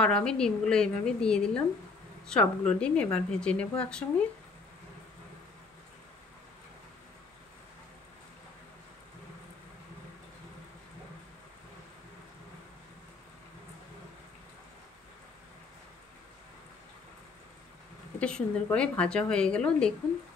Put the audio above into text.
আর আমি ডিমগুলো এইভাবে দিয়ে দিলাম। সবগুলো ডিম এবার ভেজে নেব একসঙ্গে। এটা সুন্দর করে ভাজা হয়ে গেল, দেখুন।